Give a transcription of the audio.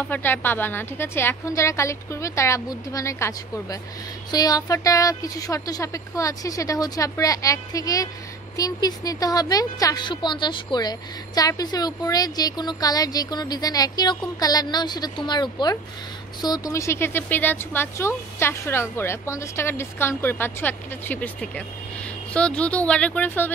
অফারটা আর পাবা না, ঠিক আছে? এখন যারা কালেক্ট করবে তারা বুদ্ধিমানের কাজ করবে। সো এই অফারটা কিছু শর্ত সাপেক্ষ আছে, সেটা হচ্ছে আপনারা 1 থেকে 3 পিস নিতে হবে 450 করে। 4 পিসের উপরে যে কোনো কালার, যে কোনো ডিজাইন, একই রকম কালার নাও, সেটা তোমার উপর। সো তুমি সেক্ষেত্রে পেয়ে যাচ্ছ মাত্র 400 টাকা করে, 50 টাকা ডিসকাউন্ট করে পাচ্ছ একটা 3 পিস থেকে। সো দ্রুত অর্ডার করে ফেলবে।